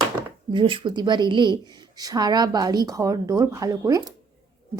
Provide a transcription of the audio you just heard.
বৃহস্পতিবার এলে সারা বাড়ি ঘর দোর ভালো করে।